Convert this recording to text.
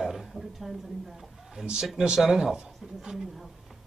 In good times and in bad. In sickness and in health. Sickness and in health.